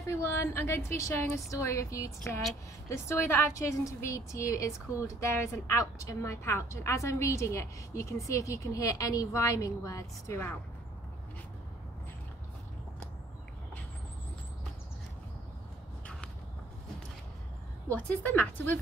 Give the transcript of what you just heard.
Everyone, I'm going to be sharing a story with you today. The story that I've chosen to read to you is called There Is an Ouch in My Pouch, and as I'm reading it, you can see if you can hear any rhyming words throughout. What is the matter with